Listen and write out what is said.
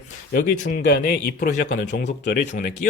여기 중간에 if로 시작하는 종속절이 중간에 끼어.